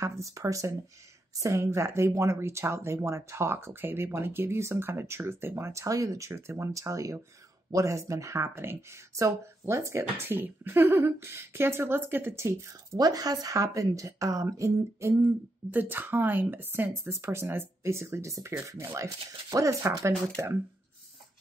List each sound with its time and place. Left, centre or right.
0.0 s speech: right
12.9 s speech: right
20.4 s speech: right